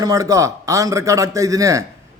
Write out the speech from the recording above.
ಮಾಡ್ಕೋ, on record ಆಗ್ತಾ ಇದ್ದೀನಿ.